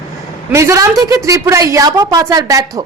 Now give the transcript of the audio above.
মিজোরাম থেকে ত্রিপুরায় ইয়াবা পাচার ব্যর্থ।